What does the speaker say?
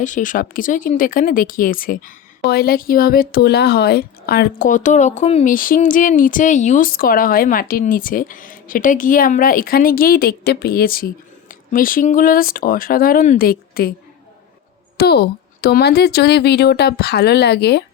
সেই সব কিছুই কিন্তু এখানে দেখিয়েছে। কয়লা কীভাবে তোলা হয় আর কত রকম মেশিন যে নিচে ইউজ করা হয় মাটির নিচে, সেটা গিয়ে আমরা এখানে গিয়েই দেখতে পেরেছি। মেশিনগুলো জাস্ট অসাধারণ দেখতে। তো তোমাদের যদি ভিডিওটা ভালো লাগে।